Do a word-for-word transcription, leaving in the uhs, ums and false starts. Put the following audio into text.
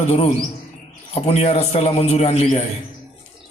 धरून आपण या रस्त्याला मंजुरी आणलेली आहे.